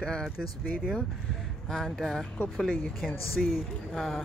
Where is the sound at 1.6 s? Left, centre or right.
Centre.